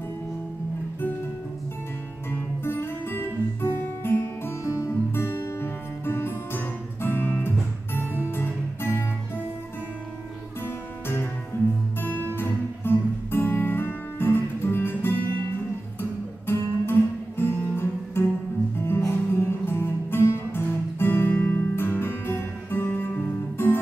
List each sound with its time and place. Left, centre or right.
2.3 s guitar: left
4.8 s music: left
12.0 s guitar: left
12.4 s music: left
16.0 s guitar: left
18.8 s music: left